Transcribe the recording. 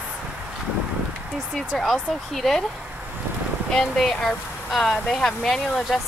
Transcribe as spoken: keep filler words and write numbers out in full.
These seats are also heated, and they are uh, they have manual adjustment.